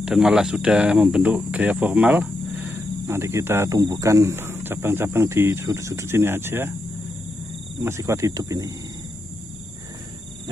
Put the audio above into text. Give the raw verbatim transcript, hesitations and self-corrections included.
Dan malah sudah membentuk gaya formal. Nanti kita tumbuhkan cabang-cabang di sudut-sudut sini aja. Masih kuat hidup ini.